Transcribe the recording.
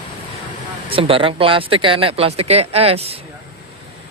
Sembarang plastik enek, plastik es.